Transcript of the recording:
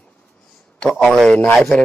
তো নাইফের।